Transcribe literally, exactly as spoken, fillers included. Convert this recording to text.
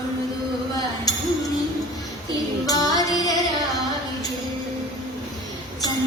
തൊഴുതു വണങ്ങി തിരുവാതിര രാവിതിൽ.